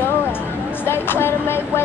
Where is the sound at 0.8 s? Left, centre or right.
Left.